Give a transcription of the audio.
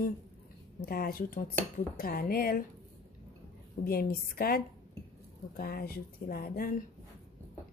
M ka ajoute yon ti poud kanèl oubyen miskad. Ou ka ajoute ladan.